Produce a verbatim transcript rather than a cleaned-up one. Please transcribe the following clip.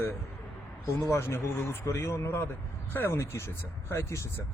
Повноваження голови Луцької районної ради. Хай вони тішаться, хай тішаться.